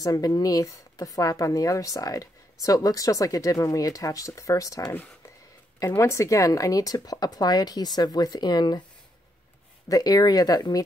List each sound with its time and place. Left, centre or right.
0.0 s speech: left
5.9 s speech: left
9.8 s speech: left